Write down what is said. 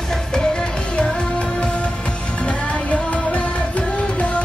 させないよ。迷わず。